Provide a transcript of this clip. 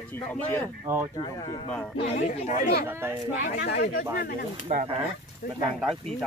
ជីធម្មជាតិ អូ ជីធម្មជាតិ បាទ នេះខ្ញុំមកតែ បាទ បាទ ខាងដៅពី